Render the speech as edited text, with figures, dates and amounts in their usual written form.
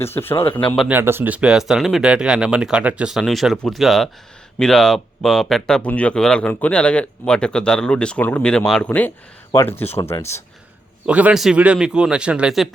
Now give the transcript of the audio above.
డిస్క్రిప్షన్లో ఒక నెంబర్ని, అడ్రస్ని డిస్ప్లే చేస్తానండి. మీరు డైరెక్ట్గా ఆ నెంబర్ని కాంటాక్ట్ చేస్తున్న అన్ని విషయాలు పూర్తిగా మీరు ఆ పెట్ట పుంజు యొక్క వివరాలు కనుక్కొని, అలాగే వాటి యొక్క ధరలు, డిస్కౌంట్ కూడా మీరే మాట్లాడుకుని వాటిని తీసుకోండి friends. Okay friends, ఈ వీడియో మీకు నచ్చినట్లయితే.